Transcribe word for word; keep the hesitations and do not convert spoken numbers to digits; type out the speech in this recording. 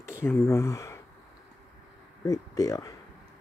Camera right there.